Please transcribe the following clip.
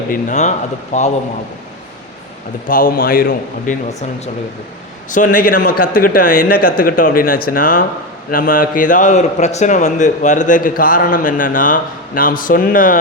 அப்படின்னா அது பாவமாகும், அது பாவம் ஆயிரும் அப்படின்னு வசனம் சொல்லுகிறது. ஸோ இன்றைக்கி நம்ம கற்றுக்கிட்டோம், என்ன கற்றுக்கிட்டோம் அப்படின்னாச்சுன்னா, நமக்கு ஏதாவது ஒரு பிரச்சனை வந்து வர்றதுக்கு காரணம் என்னென்னா, நாம் சொன்ன